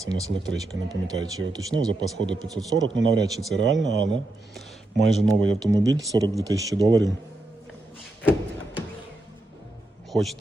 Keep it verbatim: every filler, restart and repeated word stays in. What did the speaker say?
Це у нас електричка, не пам'ятаю, чи я уточнив, запас ходу п'ятсот сорок, ну, навряд чи це реально, але майже новий автомобіль, сорок дві тисячі доларів. Хочете.